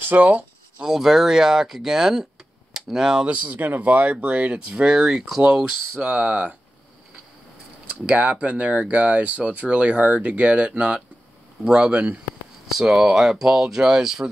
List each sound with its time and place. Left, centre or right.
0.0 s speech: right
0.8 s speech: centre
3.3 s speech: right
3.5 s speech: right
4.8 s speech: centre
5.4 s speech: right
8.1 s speech: right
12.6 s speech: centre